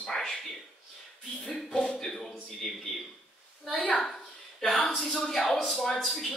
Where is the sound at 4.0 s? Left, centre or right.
Centre.